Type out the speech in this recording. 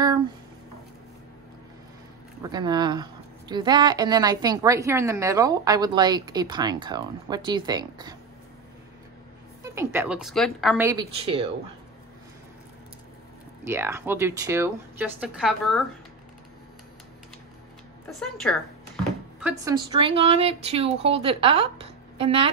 We're gonna do that. And then I think right here in the middle, I would like a pine cone. What do you think? I think that looks good. Or maybe two. Yeah, we'll do two just to cover the center. Put some string on it to hold it up, and that